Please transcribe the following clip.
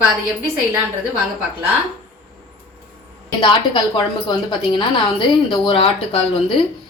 இப்போ அது எப்படி செய்யலான்றது வாங்க பார்க்கலாம். இந்த ஆட்டுக்கால் குழம்புக்கு வந்து பார்த்திங்கன்னா நான் வந்து இந்த ஒரு ஆட்டுக்கால் வந்து